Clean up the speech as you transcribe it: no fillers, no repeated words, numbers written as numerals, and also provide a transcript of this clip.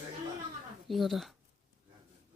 이거다.